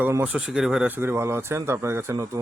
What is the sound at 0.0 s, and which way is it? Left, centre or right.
Speech, centre.